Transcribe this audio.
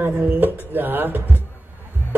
มาทางนี้ เหรอ